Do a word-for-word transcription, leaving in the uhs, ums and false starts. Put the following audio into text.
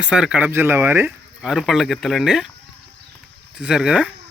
Sir Kadapa జిల్లా వారి ఆరు పళ్ళ గిత్తలండి. చూసారు కదా.